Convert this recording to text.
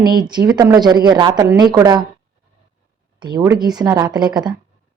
నీ జీవితంలో జరిగే రాతలన్నీ కూడా దేవుడు గీసిన రాతలే కదా.